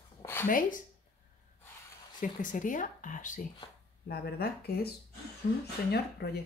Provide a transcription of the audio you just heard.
¿Veis? Si es que sería así. La verdad es que es un señor proyecto.